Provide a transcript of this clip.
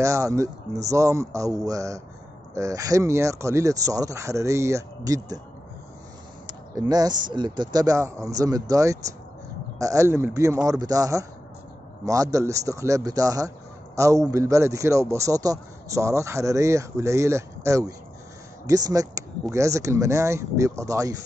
نظام أو حمية قليلة السعرات الحرارية جدا. الناس اللي بتتبع أنظمة دايت أقل من ال BMR بتاعها، معدل الاستقلاب بتاعها، أو بالبلدي كده وببساطة سعرات حرارية قليلة قوي، جسمك وجهازك المناعي بيبقى ضعيف.